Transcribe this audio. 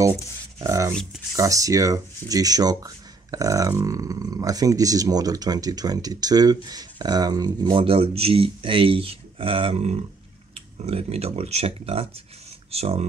Casio G-Shock. I think this is model 2022, model GA. Let me double check that so I'm